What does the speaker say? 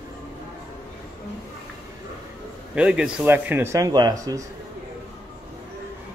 Really good selection of sunglasses.